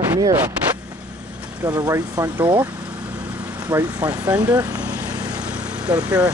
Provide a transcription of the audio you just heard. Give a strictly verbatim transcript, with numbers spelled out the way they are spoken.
Mirror. Got a right front door, right front fender. Got a pair of